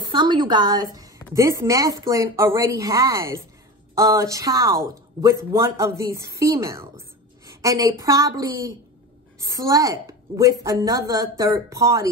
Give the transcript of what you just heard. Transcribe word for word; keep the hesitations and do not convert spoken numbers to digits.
Some of you guys, this masculine already has a child with one of these females, and they probably slept with another third party.